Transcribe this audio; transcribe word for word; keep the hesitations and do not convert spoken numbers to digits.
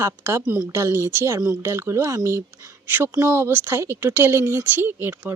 Half cup মুগ ডাল নিয়েছি, আর মুগ ডালগুলো আমি শুকনো অবস্থায় একটু টেলে নিয়েছি। এরপর।